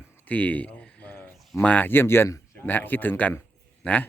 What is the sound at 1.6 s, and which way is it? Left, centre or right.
Speech, left.